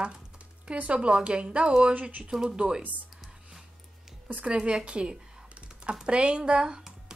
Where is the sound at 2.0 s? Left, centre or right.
Right.